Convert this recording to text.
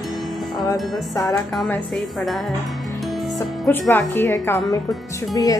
और बस सारा काम ऐसे ही पड़ा है, सब कुछ बाकी है काम में, कुछ भी।